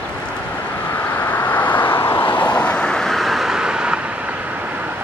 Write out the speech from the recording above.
(no speech)